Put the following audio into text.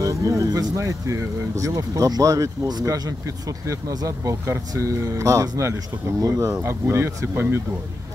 Ну, вы знаете, дело в том, что, добавить можно. Скажем, 500 лет назад балкарцы не знали, что такое огурец и помидор.